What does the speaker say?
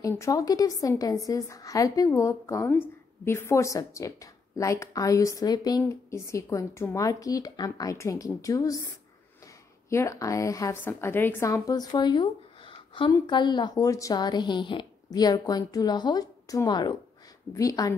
Interrogative sentences, helping verb comes before subject. Like, are you sleeping? Is he going to market? Am I drinking juice? Here I have some other examples for you. हम कल लाहौर जा रहे हैं. We are going to Lahore tomorrow. We are